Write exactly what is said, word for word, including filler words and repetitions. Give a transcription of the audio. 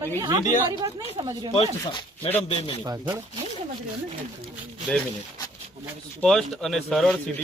Media हमारी बात नहीं समझ रहे हो। સ્પષ્ટ, મેડમ, બે મિનિટ. नहीं समझ रहे हो ना। બે મિનિટ. સ્પષ્ટ અને સરળ સીધી.